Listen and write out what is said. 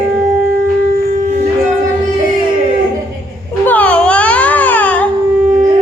বাবা।